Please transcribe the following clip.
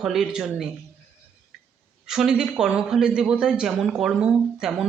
ফলের জন্যে। শনিদেব কর্মফলের দেবতা, যেমন কর্ম তেমন।